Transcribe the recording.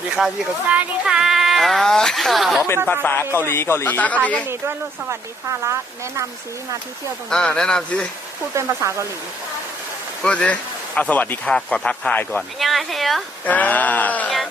ดีค่ะพี่เขา สวัสดีค่ะ ขอเป็นภาษาเกาหลีเกาหลี ภาษาเกาหลี ด้วยลูกสวัสดีค่ะละแนะนำซิมาที่เที่ยวตรงนี้ แนะนำสิ พูดเป็นภาษาเกาหลี พูดสิ เอาสวัสดีค่ะก่อนทักทายก่อน 안녕하세요. อ่า 안녕하세요.